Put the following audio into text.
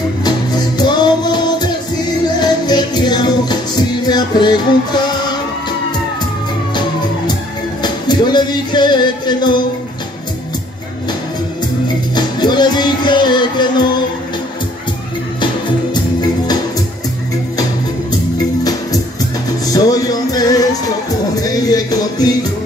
¿Cómo decirle que te amo si me ha preguntado? Yo le dije que no. Yo le dije que no. Soy honesto con ella y contigo.